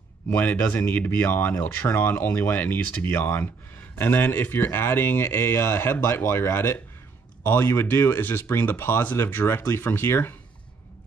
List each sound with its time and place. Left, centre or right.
0.3 s speech: left